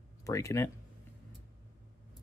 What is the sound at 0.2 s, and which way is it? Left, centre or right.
Speech, centre.